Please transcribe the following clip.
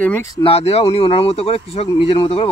কেমিক্স না দেওয়া, উনি ওনার মতো করে কৃষক নিজের মতো করে।